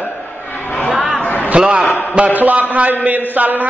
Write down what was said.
ធ្លាប់បើធ្លាប់ហើយមានសិល។